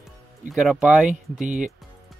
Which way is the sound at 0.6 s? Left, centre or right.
Centre.